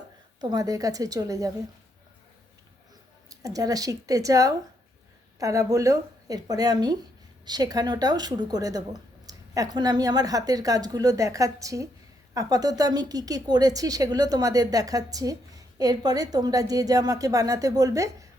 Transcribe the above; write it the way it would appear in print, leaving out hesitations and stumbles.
তোমাদের কাছে চলে যাবে। আর যারা শিখতে চাও তারা বলো, এরপরে আমি শেখানোটাও শুরু করে দেবো। এখন আমি আমার হাতের কাজগুলো দেখাচ্ছি। আপাতত আমি কি কি করেছি সেগুলো তোমাদের দেখাচ্ছি। এরপরে তোমরা যে যা আমাকে বানাতে বলবে।